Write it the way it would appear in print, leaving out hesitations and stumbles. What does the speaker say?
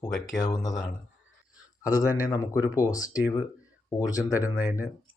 പുകയ്ക്കാവുന്നതാണ്. അതുതന്നെ നമുക്കൊരു പോസിറ്റീവ് ഊർജം തരുന്നതിന്.